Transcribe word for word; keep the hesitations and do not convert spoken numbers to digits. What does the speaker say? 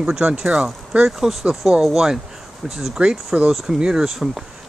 Cambridge, Ontario, very close to the four oh one, which is great for those commuters from